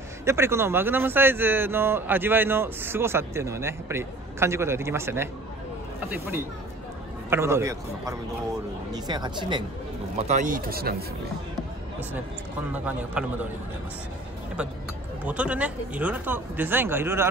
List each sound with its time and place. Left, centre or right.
0.2 s speech: centre
7.2 s speech: centre; by 11.1 s right
12.7 s speech: centre
15.2 s speech: centre